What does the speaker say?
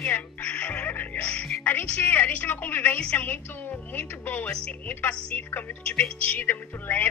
A gente tem uma convivência muito, muito boa, assim, muito pacífica, muito divertida, muito leve.